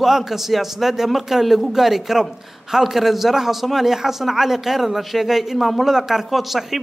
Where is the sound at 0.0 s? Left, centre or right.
Centre.